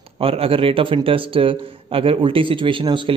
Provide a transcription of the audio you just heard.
और अगर rate of interest अगर उल्टी सिचुएशन है उसके लिए।